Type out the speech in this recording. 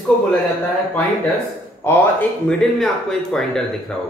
इसको बोला जाता है पॉइंटर्स। और एक मिडिल में आपको एक पॉइंटर दिख रहा होगा।